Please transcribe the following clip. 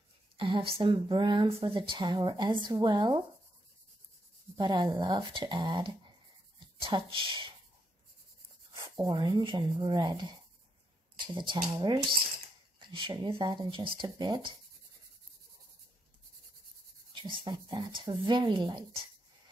I have some brown for the tower as well, but I love to add a touch of orange and red to the towers. I can show you that in just a bit. Just like that, very light.